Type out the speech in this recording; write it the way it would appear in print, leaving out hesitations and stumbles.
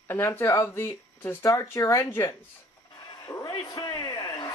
Announcer of the to start your engines. Race fans!